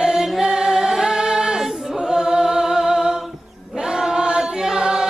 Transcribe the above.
እነሱ።